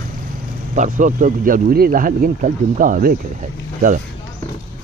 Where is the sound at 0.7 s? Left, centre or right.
Right.